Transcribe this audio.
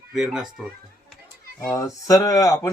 प्रेरणास्त्रोत आहे. सर, आपण.